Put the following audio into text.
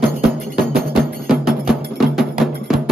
(no speech)